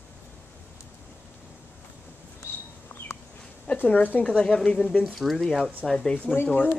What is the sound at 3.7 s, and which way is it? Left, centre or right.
Speech, left.